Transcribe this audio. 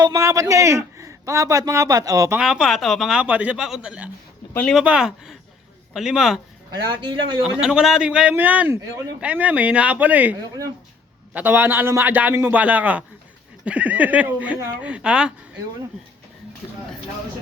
Oh, pangapat nga eh. Pangapat, pangapat. Oh, pangapat. Oh, pangapat. Isa pa. Panlima pa. Panlima. Kalahati lang, ayoko na. Ano kalahati? Kaya mo yan. Ayoko na. Kaya mo yan. May hinaa pala eh. Ayoko na. Tatawa na alam mga jamming mo, bala ka. Ayoko na, umay na ako. Ha? Ayoko na.